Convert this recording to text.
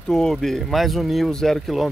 YouTube, mais um Niro 0 km.